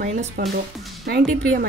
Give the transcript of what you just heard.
Minus பண்ணுறோம். 93